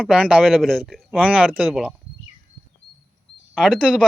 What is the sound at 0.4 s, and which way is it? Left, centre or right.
Speech, centre.